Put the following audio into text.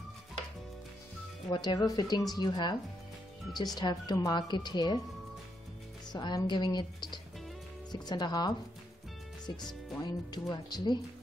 Whatever fittings you have, you just have to mark it here. So I am giving it 6.5, 6.2 actually.